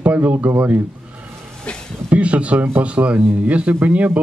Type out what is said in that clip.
Павел говорит, пишет в своем послании, если бы не было